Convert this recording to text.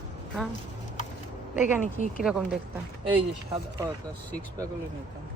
হ্যাঁ, দেখে কি কিরকম দেখতে। এই যে সাদা, সিক্স প্যাক হলে নিতাম।